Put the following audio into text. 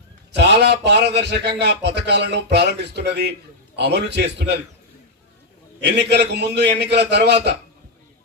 చాలా పారదర్శకంగా పథకాలను ప్రారంభిస్తున్నది, అమలు చేస్తున్నది. ఎన్నికలకు ముందు, ఎన్నికల తర్వాత.